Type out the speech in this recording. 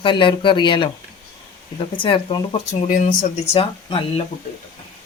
എല്ലാവർക്കും അറിയാലോ. ഇതൊക്കെ ചേർത്തുകൊണ്ട് കുറച്ചും കൂടി ഒന്ന് ശ്രദ്ധിച്ചാൽ നല്ല പുട്ട് കിട്ടും.